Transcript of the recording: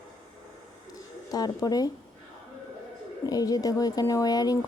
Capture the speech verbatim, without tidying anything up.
তারপরে এই যে দেখো, এখানে ওয়ারিং।